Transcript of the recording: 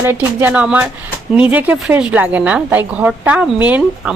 ঠিক যেন আমার নিজেকে ফ্রেশ লাগে না। তাই ঘরটা মেন।